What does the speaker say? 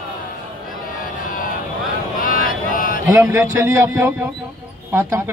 अलम ले चलिए आप लोग मातम।